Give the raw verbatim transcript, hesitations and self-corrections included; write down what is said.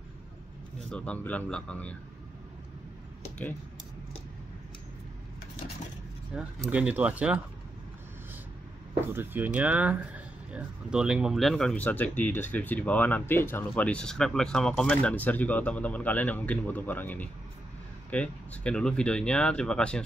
Ini untuk tampilan belakangnya. Oke. Ya, mungkin itu aja untuk reviewnya. Ya, untuk link pembelian kalian bisa cek di deskripsi di bawah nanti. Jangan lupa di subscribe, like, sama komen, dan share juga ke teman-teman kalian yang mungkin butuh barang ini. Oke, sekian dulu videonya. Terima kasih yang